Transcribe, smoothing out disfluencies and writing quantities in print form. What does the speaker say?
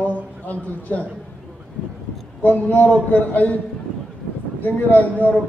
Entretien. Kon Nioro Kër Ayib, Dinguiraye, Nioro.